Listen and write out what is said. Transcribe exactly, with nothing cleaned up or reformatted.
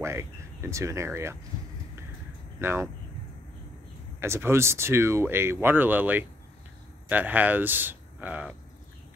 Way into an area. Now, as opposed to a water lily that has uh,